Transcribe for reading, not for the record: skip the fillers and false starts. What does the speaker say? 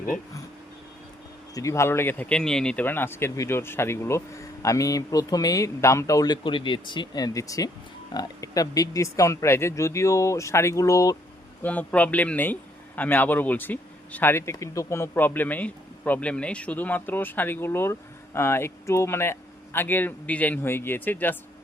যদি ভালো লেগে থাকে নিয়ে নিতে পারেন আজকের ভিডিওর শাড়িগুলো। আমি প্রথমেই দামটা উল্লেখ করে দিচ্ছি একটা বিগ ডিসকাউন্ট প্রাইজে। যদিও শাড়িগুলো কোনো প্রবলেম নেই, আমি আবারও বলছি শাড়িতে কিন্তু কোনো প্রবলেম নেই, শুধুমাত্র শাড়িগুলোর একটু মানে আগের ডিজাইন হয়ে গিয়েছে, জাস্ট।